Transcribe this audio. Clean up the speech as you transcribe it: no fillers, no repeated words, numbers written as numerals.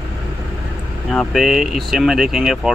यहाँ पे ECM में देखेंगे फॉल्ट।